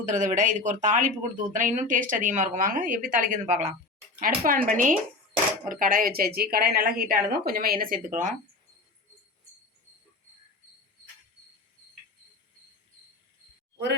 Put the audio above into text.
ஊற்றுறதை விட இதுக்கு ஒரு தாளிப்பு கொடுத்து ஊற்றினா இன்னும் டேஸ்ட் அதிகமாக இருக்கும். வாங்க எப்படி தாளிக்கிறதுன்னு பார்க்கலாம். அடுப்பு ஆன் பண்ணி ஒரு கடாய் வச்சாச்சு. கடாய் நல்லா ஹீட் ஆனதும் கொஞ்சமாக எண்ணெய் சேர்த்துக்கிறோம். ஒரு